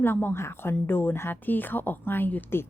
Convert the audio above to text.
ำลังมองหาคอนโดนะคะที่เข้าออกง่ายอยู่ติด